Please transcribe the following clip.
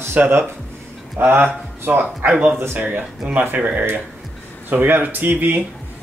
Setup. So I love this area. This is my favorite area. So we got a TV.